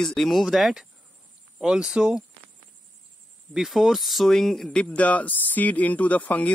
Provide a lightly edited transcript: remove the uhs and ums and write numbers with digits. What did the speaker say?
Remove that. Also, before sowing, dip the seed into the